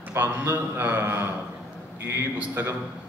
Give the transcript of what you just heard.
അപ്പൊ അന്ന് ഈ പുസ്തകം